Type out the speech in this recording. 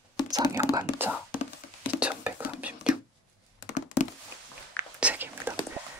상용 한자 2136 책입니다.